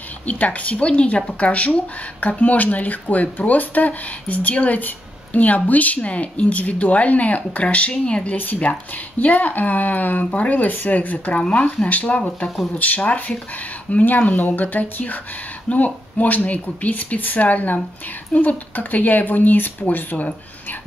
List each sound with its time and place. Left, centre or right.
0.3 s speech: left